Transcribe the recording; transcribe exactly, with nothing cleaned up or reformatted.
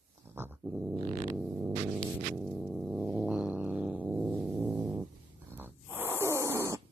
(no speech)